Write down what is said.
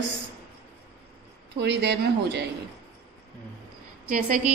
थोड़ी देर में हो जाएगी। जैसा कि।